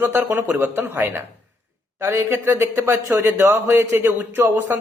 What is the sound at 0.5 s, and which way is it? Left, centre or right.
Speech, right.